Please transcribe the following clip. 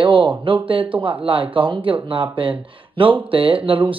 Aw, note tungah lai ka hong gelhna pen note na lungsim.